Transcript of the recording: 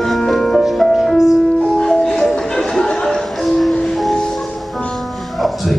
Op.